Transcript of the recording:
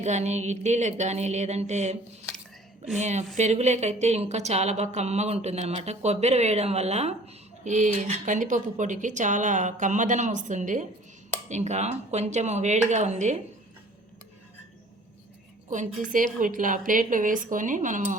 కానీ ఇడ్లీలకు కానీ లేదంటే పెరుగులేకైతే ఇంకా చాలా బాగా కమ్మగా ఉంటుందన్నమాట. కొబ్బరి వేయడం వల్ల ఈ కందిపప్పు పొడికి చాలా కమ్మదనం వస్తుంది. ఇంకా కొంచెము వేడిగా ఉంది. కొంచెంసేపు ఇట్లా ప్లేట్లో వేసుకొని మనము.